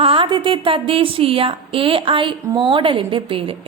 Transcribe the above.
ആദ്യത്തെ തദ്ദേശീയ AI മോഡലിന്റെ പേര്?